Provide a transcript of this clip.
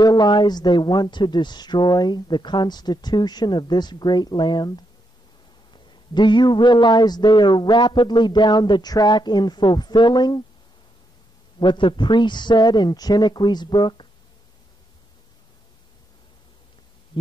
Realize they want to destroy the Constitution of this great land? Do you realize they are rapidly down the track in fulfilling what the priest said in Chiniquy's book?